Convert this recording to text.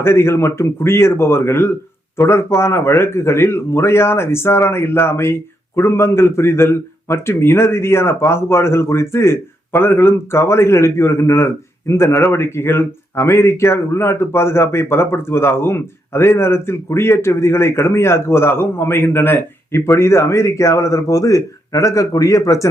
அகதிகள் மற்றும் குடியேறுபவர்கள் தொடர்பான வழக்குகளில் முறையான விசாரணை இல்லாமை, குடும்பங்கள் பிரிதல் மற்றும் இன ரீதியான பாகுபாடுகள் குறித்து பலர்களும் கவலைகள் எழுப்பி வருகின்றனர். இந்த நடவடிக்கைகள் அமெரிக்காவின் உள்நாட்டு பாதுகாப்பை பலப்படுத்துவதாகவும் அதே நேரத்தில் குடியேற்ற விதிகளை கடுமையாக்குவதாகவும் அமைகின்றன. இப்படி இது அமெரிக்காவில் தற்போது நடக்கக்கூடிய பிரச்சனை.